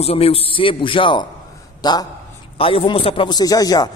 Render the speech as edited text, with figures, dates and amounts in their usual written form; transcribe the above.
Meio sebo já, ó, tá? Aí eu vou mostrar pra vocês já já.